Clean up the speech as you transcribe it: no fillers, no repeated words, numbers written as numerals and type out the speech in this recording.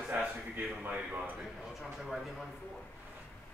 Just asked you if you gave him money to go on the vacation. Yeah, I was trying to tell you what I get money for.